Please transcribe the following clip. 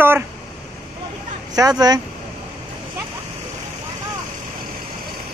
Sehat, sayang?